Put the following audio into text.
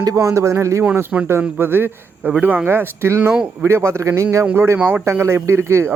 கண்டிப்பாக வந்து பார்த்தீங்கன்னா லீவ் அனௌன்ஸ்மெண்ட் என்பது விடுவாங்க. Still no video பார்த்துருக்க நீங்கள் உங்களுடைய மாவட்டங்களில் எப்படி இருக்குது?